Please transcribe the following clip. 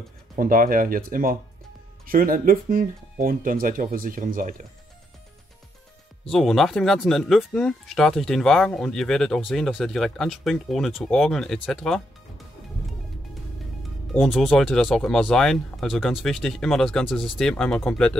Von daher jetzt immer schön entlüften und dann seid ihr auf der sicheren Seite. So, nach dem ganzen Entlüften starte ich den Wagen und ihr werdet auch sehen, dass er direkt anspringt, ohne zu orgeln etc. Und so sollte das auch immer sein. Also ganz wichtig, immer das ganze System einmal komplett